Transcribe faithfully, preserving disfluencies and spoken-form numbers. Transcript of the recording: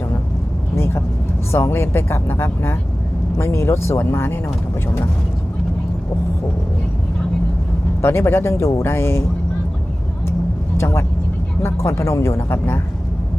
ชมนะ นี่ครับสองเลนไปกลับนะครับนะ ไม่มีรถสวนมาแน่นอนครับผู้ชมนะ โอ้โห ตอนนี้บรรยอดยังอยู่ใน จังหวัด นครพนมอยู่นะครับนะ